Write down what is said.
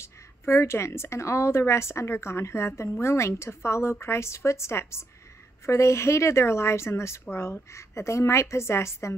virgins, and all the rest undergone who have been willing to follow Christ's footsteps. For they hated their lives in this world, that they might possess them.